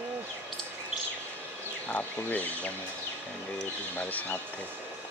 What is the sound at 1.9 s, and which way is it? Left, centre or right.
Speech, left.